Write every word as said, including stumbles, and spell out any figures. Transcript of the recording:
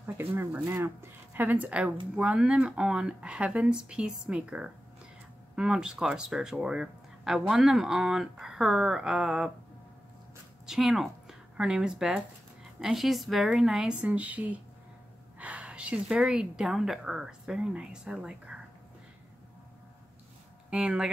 If I can remember now. Heaven's, I run them on Heaven's Peacemaker. I'm gonna just call her Spiritual Warrior. I won them on her uh, channel. Her name is Beth, and she's very nice, and she she's very down to earth. Very nice. I like her. And like